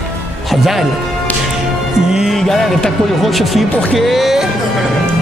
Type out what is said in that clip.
Rosário. E galera, tá com o olho roxo assim porque...